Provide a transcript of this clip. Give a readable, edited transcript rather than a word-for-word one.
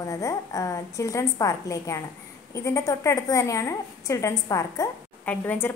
പോകുന്നത് ചിൽഡ്രൻസ് പാർക്കിലേക്കാണ്. ഇതിന്റെ തൊട്ടടുത്ത് തന്നെയാണ് children's park. Adventure.